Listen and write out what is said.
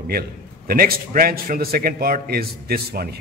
The next branch from the second part is this one here.